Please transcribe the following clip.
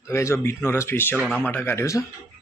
તો જો બીટનો રસ સ્પેશિયલ ઓના માટે કાઢ્યો છે.